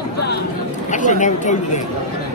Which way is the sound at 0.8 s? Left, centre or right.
Centre.